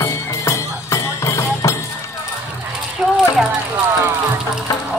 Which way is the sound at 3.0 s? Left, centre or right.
Centre.